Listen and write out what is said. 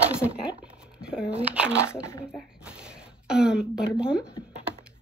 Just like that. Let me turn this up like that. Butter Bomb.